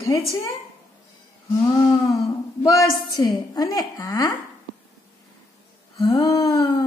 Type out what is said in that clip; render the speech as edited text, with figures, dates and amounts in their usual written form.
દેખાય છે? હા, બસ છે. અને આ? હા.